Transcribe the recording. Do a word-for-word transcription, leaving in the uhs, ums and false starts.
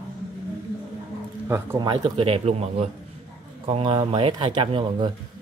Rồi, con máy cực kỳ đẹp luôn mọi người. Con em ét hai trăm nha mọi người.